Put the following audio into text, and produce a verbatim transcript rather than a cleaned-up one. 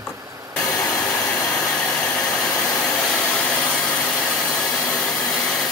(no speech)